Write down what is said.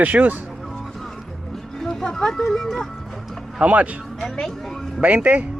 The shoes? Los zapatos, lindo. How much? En 20. 20?